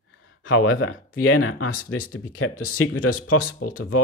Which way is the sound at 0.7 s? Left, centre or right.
Left.